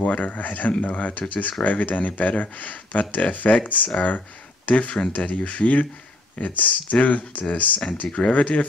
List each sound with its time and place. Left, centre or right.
0.0 s speech: left
8.1 s speech: left